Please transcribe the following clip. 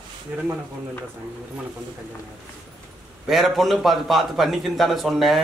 விரும்பின பொண்ணு இல்லை சாமி, விரும்பின பொண்ணு கல்யாணம் ஆயிடுச்சு. வேற பொண்ணு பார்த்து பார்த்து பண்ணிக்குன்னு தானே சொன்னேன்.